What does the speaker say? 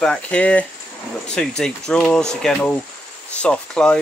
Back here, you've got two deep drawers, again all soft close.